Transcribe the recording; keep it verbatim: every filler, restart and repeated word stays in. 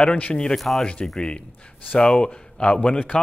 Why don't you need a college degree? So uh, when it comes